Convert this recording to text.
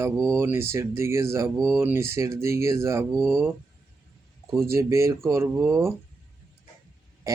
যাব, নিচের দিকে যাব, নিচের দিকে যাব, খুঁজে বের করব।